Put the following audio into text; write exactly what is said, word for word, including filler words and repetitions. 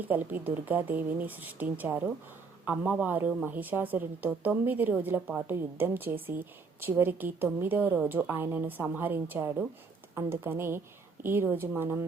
కలిపి దుర్గాదేవిని సృష్టించారు. అమ్మవారు మహిషాసురునితో తొమ్మిది రోజుల పాటు యుద్ధం చేసి చివరికి తొమ్మిదో రోజు ఆయనను సంహరించాడు. అందుకనే ఈరోజు మనం.